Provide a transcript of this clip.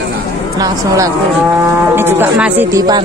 Langsung laku. Ini juga masih dipantau.